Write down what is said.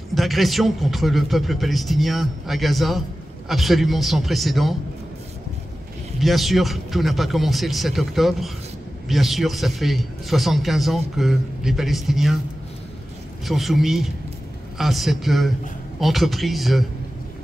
D'agression contre le peuple palestinien à Gaza, absolument sans précédent. Bien sûr, tout n'a pas commencé le 7 octobre. Bien sûr, ça fait 75 ans que les Palestiniens sont soumis à cette entreprise.